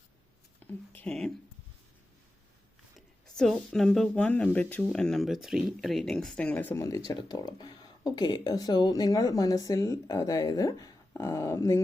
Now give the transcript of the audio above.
Okay, so number 1, number 2 and number 3 readings നിങ്ങളെ സംബന്ധിച്ചിടത്തോളം. Okay, so നിങ്ങൾ മനസ്സിൽ, അതായത് നിങ്ങൾ